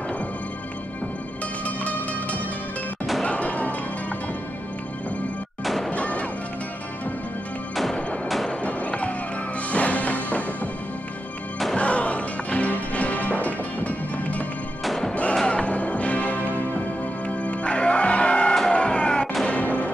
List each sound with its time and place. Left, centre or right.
3.3 s music: left
5.9 s music: left
7.7 s music: centre
8.6 s music: left
11.7 s music: left
14.9 s music: centre
15.4 s music: left
17.5 s music: left
19.4 s music: left